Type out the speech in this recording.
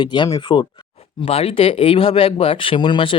With yummy fruit. বাড়িতে এইভাবে একবার শিমুল মাছের।